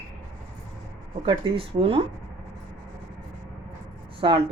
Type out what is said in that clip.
1 tea spoon salt.